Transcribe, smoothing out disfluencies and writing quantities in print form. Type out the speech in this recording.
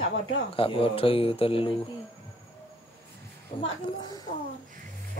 Gak padha. Gak padha iku telu. Tumpake motor.